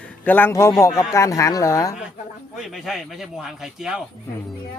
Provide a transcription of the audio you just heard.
กำลังพอเหมาะกับการหันเหรอ อุ้ยไม่ใช่ไม่ใช่หมูหันไข่เจียว อืม